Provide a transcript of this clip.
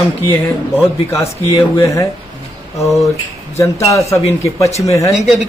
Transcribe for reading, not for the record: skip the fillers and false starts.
हम किए हैं, बहुत विकास किए हुए हैं और जनता सब इनके पक्ष में है। इनके।